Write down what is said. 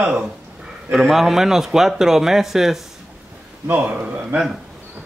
Pero más o menos 4 meses. No, menos.